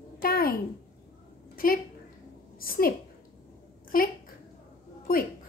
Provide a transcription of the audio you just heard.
Time. Clip, snip, click, quick.